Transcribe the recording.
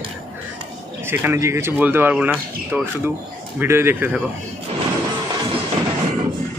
সেখানে গিয়ে কিছু বলতে পারবো না, তো শুধু ভিডিও দেখতে থাকো।